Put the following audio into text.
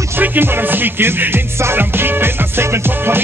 Speaking what I'm speaking, inside I'm keeping a statement for police.